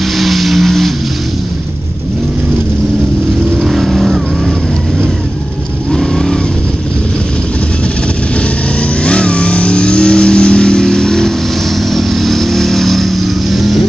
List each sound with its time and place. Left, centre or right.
0.2 s vehicle: centre
3.6 s vehicle: centre
5.9 s vehicle: centre
9.0 s vehicle: centre